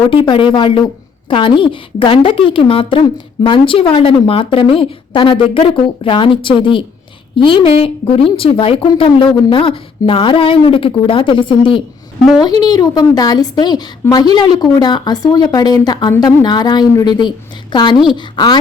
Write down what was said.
పోటీ పడేవాళ్ళు. కానీ గండకీకి మాత్రం మంచి వాళ్లను మాత్రమే తన దగ్గరకు రానిచ్చేది. ఈమె గురించి వైకుంఠంలో ఉన్న నారాయణుడికి కూడా తెలిసింది. మోహిని రూపం దాలిస్తే మహిళలు కూడా అసూయపడేంత అందం నారాయణుడిది. కానీ